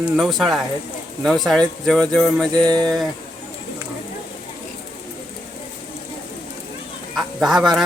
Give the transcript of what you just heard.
9 शाळा आहेत. 9 शाळेत जवळजवळ म्हणजे 10-12.